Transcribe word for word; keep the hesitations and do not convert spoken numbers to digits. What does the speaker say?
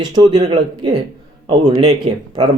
ಎಷ್ಟೋ ದಿನಗಳಿಗೆ ಅವು ನೆನೆಯೋಕ್ಕೆ ಪ್ರಾರಂಭ.